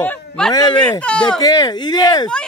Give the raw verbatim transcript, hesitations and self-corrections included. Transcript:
Nueve. ¿De qué? ¿Y diez?